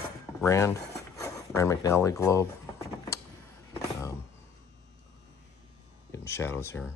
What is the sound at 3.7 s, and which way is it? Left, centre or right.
Music, centre.